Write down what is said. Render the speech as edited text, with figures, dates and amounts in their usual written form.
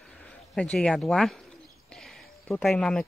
Będzie jadła. Tutaj mamy